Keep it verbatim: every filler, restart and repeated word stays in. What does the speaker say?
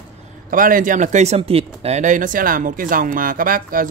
Các bác lên cho em là cây sâm thịt. Đấy, đây nó sẽ là một cái dòng mà các bác.